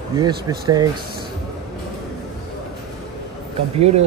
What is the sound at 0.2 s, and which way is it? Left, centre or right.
Speech, centre.